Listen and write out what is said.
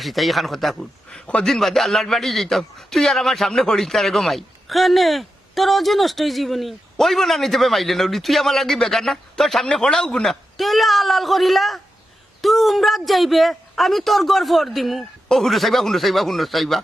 সীতাই, এখান কথা হুন, কদিন বাদে আল্লার বাড়ি যাইতাম, তুই আর আমার সামনে পড়িস না রে গো মাই। কেনে? তোর অজু নষ্ট অইযিবো নি? অইবো না নি তে বে মাইলে না, তুই আমার লাগি বেগানা, তোর সামনে পড়াও গুনা। তাইলে হালাল করিলা, তুই উমরাত যাইবে, আমি তোর ঘর ফর দিমু। ও হুনো চাইবা, হুনো চাইবা, হুনো চাইবা।